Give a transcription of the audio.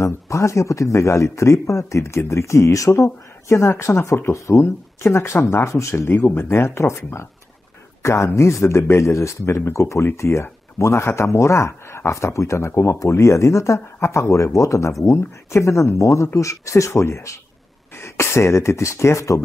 Πάλι από την μεγάλη τρύπα, την κεντρική είσοδο, για να ξαναφορτωθούν και να ξανάρθουν σε λίγο με νέα τρόφιμα. Κανείς δεν τεμπέλιαζε στη μυρμηγκοπολιτεία. Μονάχα τα μωρά, αυτά που ήταν ακόμα πολύ αδύνατα, απαγορευόταν να βγουν και μέναν μόνα τους στις φωλιές. Ξέρετε τι σκέφτομαι;